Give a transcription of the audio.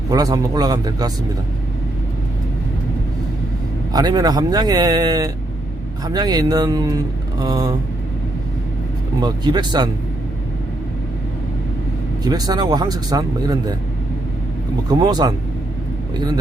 골라서 한번 올라가면 될 것 같습니다. 아니면 함양에 있는 뭐 기백산하고 황석산 뭐 이런데, 뭐 금오산 뭐 이런데.